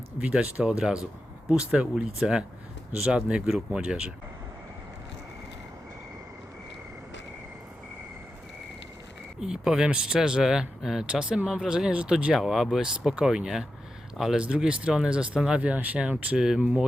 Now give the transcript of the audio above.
Widać to od razu. Puste ulice, żadnych grup młodzieży. I powiem szczerze, czasem mam wrażenie, że to działa, bo jest spokojnie, ale z drugiej strony zastanawiam się, czy